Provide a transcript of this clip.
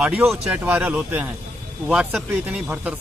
Audio chat viral होते हैं, WhatsApp पे इतनी भरतर।